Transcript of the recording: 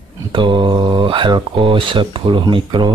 Untuk elko 10 mikro.